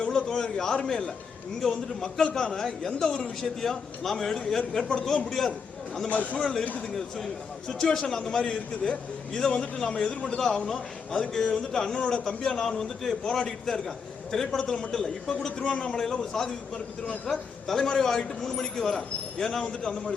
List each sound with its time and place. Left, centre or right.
0.3 s a man's voice: centre
6.1 s a man's voice: left
6.4 s a man's voice: centre